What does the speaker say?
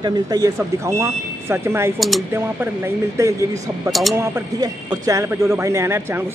क्या मिलता है ये सब दिखाऊंगा। सच में आईफोन मिलते हैं वहाँ पर, नहीं मिलते ये भी सब बताऊंगा वहाँ पर, ठीक है। और चैनल पर जो जो भाई नया नया चैनल को।